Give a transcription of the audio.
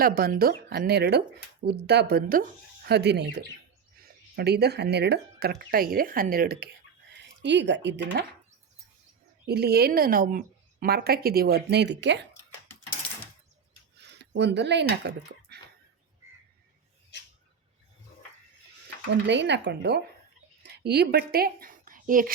ಬಂದು 12, ಉದ್ದ ಬಂದು 15. ನೋಡಿ, ಇದು 12 ಕರೆಕ್ಟಾಗಿದೆ 12ಕ್ಕೆ. ಈಗ ಇದನ್ನು ಇಲ್ಲಿ ಏನು ನಾವು ಮಾರ್ಕ್ ಹಾಕಿದ್ದೀವೋ 15ಕ್ಕೆ ಒಂದು ಲೈನ್ ಹಾಕೋಬೇಕು. ಒಂದು ಲೈನ್ ಹಾಕ್ಕೊಂಡು ಈ ಬಟ್ಟೆ.